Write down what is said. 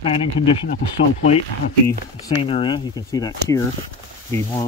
Expanding condition at the Sill plate at the same area. You can see that here, the more